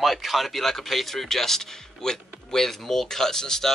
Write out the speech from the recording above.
Might kind of be like a playthrough just with more cuts.